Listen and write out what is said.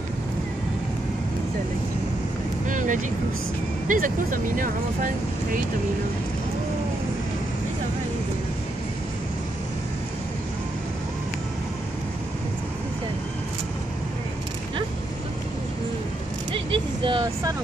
This is a legit cruise, right? Legit cruise. This is a cruise terminal, HarbourFront Ferry Terminal. Oh. This is a ferry terminal. Huh? This is the son of.